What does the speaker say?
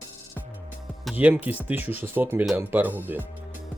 Ємкість 1600 мАч.